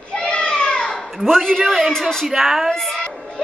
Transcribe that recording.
Will you do it until she dies?